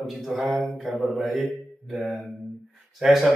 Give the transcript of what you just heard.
Puji Tuhan, kabar baik dan saya